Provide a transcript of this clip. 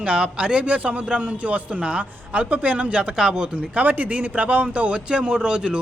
Arabia సముద్రం నుంచి వస్తున్న అల్పపీడనం జత కాబోతుంది. కాబట్టి దీని ప్రభావంతో వచ్చే 3 రోజులు.